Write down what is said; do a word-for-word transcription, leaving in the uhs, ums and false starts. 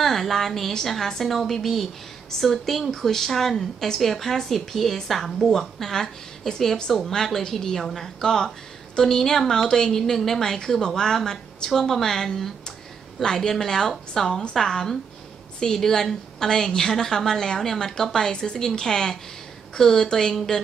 Laneige นะคะ Snow บี บี Soothing Cushion SPF ห้าสิบ พี เอ สามบวกนะคะ SPF สูงมากเลยทีเดียวนะ ก็ตัวนี้เนี่ยเมาส์ตัวเองนิดนึงได้ไหม คือแบบว่ามาช่วงประมาณ หลายเดือนมาแล้ว สอง สาม สี่ เดือนอะไรอย่างเงี้ยนะคะ มาแล้วเนี่ยมัดก็ไปซื้อสกินแคร์ คือตัวเองเดิน